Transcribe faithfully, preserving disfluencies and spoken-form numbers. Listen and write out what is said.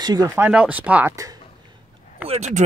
So you're gonna find out a spot where to drill.